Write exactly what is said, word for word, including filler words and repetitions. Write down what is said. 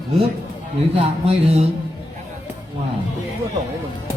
ฮึบศีรษะไม่ถึง ว่า